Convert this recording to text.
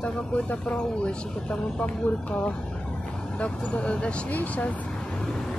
Это какой-то проулочек, это мы по Горького до куда дошли. Сейчас.